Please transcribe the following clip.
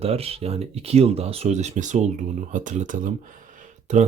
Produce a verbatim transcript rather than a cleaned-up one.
Yani iki yıl daha sözleşmesi olduğunu hatırlatalım.